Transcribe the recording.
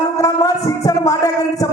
તાલુકામાં શિક્ષણ માટે કરીને.